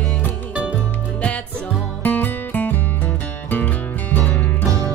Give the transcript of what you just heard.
That's all.